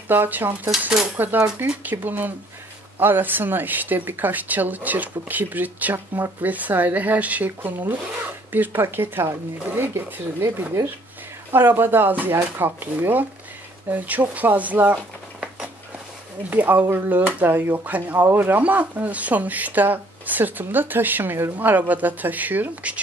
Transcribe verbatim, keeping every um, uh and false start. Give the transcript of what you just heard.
Dağ çantası o kadar büyük ki bunun arasına işte birkaç çalı çırpı, kibrit, çakmak vesaire her şey konulup bir paket haline bile getirilebilir. Arabada az yer kaplıyor. Çok fazla bir ağırlığı da yok. Hani ağır ama sonuçta sırtımda taşımıyorum. Arabada taşıyorum. Küçük.